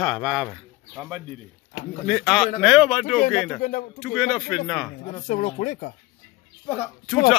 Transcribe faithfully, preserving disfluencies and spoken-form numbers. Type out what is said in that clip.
Baaba. Naye obadde ogenda, tugenda ffenna. Tusobola okuleka. Tuta.